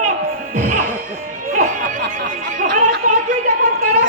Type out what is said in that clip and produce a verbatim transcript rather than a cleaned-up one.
আরে পাখি যখন।